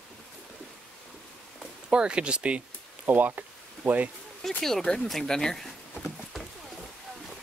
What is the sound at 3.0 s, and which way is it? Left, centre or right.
Speech, right.